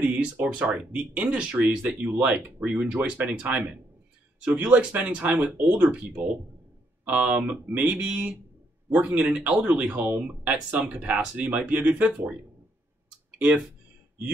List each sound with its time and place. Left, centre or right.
0.0 s speech: centre
7.1 s speech: centre